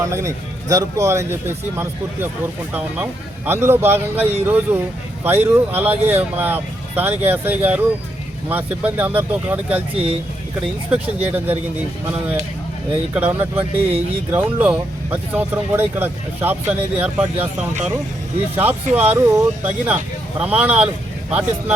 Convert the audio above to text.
పండుగని జరుపుకోవాలని చెప్పేసి మనస్ఫూర్తిగా కోరుకుంటా ఉన్నాం. అందులో భాగంగా ఈరోజు ఫైరు అలాగే మన స్థానిక ఎస్ఐ గారు మా సిబ్బంది అందరితో కూడా కలిసి ఇక్కడ ఇన్స్పెక్షన్ చేయడం జరిగింది. మనం ఇక్కడ ఉన్నటువంటి ఈ గ్రౌండ్లో ప్రతి సంవత్సరం కూడా ఇక్కడ షాప్స్ అనేది ఏర్పాటు చేస్తూ ఉంటారు. ఈ షాప్స్ వారు తగిన ప్రమాణాలు పాటిస్తున్నారు.